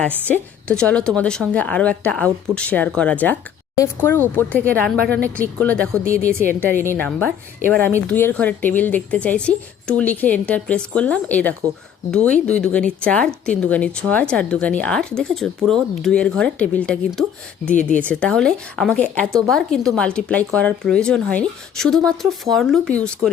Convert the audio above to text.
আসছে। তো চলো তোমাদের সঙ্গে আরও একটা আউটপুট শেয়ার করা যাক। সেভ করে উপর থেকে রান বাটনে ক্লিক করলে দেখো দিয়ে দিয়েছে enter any number. এবার আমি দুইয়ের ঘরের টেবিল দেখতে চাইছি, 2 লিখে এন্টার প্রেস করলাম। এই দেখো 2, 2 দুগানি 4, 3 দুগানি 6, 4 দুগানি 8, দেখেছো পুরো দুইয়ের ঘরের টেবিলটা কিন্তু দিয়ে দিয়েছে। তাহলে আমাকে এতবার কিন্তু মাল্টিপ্লাই করার প্রয়োজন হয়নি, শুধুমাত্র for loop use করে।